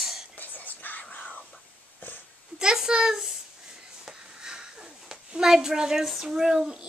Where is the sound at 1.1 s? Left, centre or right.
Left.